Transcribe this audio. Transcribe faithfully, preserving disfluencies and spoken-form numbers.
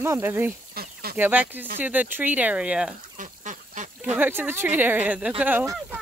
Come on, baby. Go back to the treat area. Go back to the treat area. They'll go.